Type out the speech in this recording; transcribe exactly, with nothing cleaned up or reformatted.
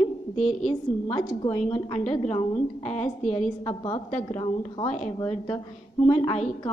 There is much going on underground as there is above the ground. However, the human eye.